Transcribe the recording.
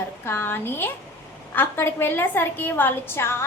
కానీ అక్కడికి వెళ్ళేసరికి వాళ్ళు చాలా.